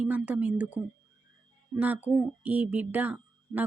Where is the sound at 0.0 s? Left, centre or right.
Centre.